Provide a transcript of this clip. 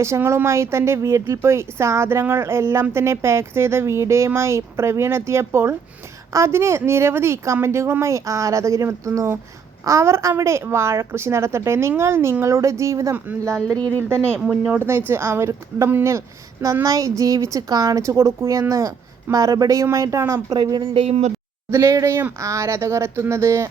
വിശേഷങ്ങളുമായി തന്റെ വീട്ടിൽ പോയി സാധനങ്ങൾ എല്ലാം തന്നെ പാക്ക് ചെയ്ത വീഡിയോയുമായി പ്രവീൺ എത്തിയപ്പോൾ അതിന് നിരവധി കമൻറ്റുകളുമായി ആരാധകരും എത്തുന്നു. അവർ അവിടെ വാഴക്കൃഷി നടത്തട്ടെ, നിങ്ങൾ നിങ്ങളുടെ ജീവിതം നല്ല രീതിയിൽ തന്നെ മുന്നോട്ട് നയിച്ച് അവരുടെ മുന്നിൽ നന്നായി ജീവിച്ച് കാണിച്ചു കൊടുക്കൂ എന്ന് മറുപടിയുമായിട്ടാണ് പ്രവീണിന്റെയും മൃദുലയുടെയും ആരാധകർ എത്തുന്നത്.